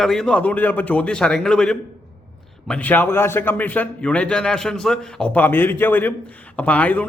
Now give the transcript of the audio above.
അറിയുന്നു. അതുകൊണ്ട് ചിലപ്പോൾ ചോദ്യശരങ്ങൾ വരും. മനുഷ്യാവകാശ commission, United nations, ഒപ്പം അമേരിക്ക വരും. അപ്പോൾ ആയതുകൊണ്ട്.